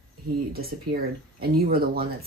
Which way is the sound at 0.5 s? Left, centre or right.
Right.